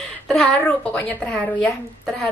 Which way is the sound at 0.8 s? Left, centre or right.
Centre.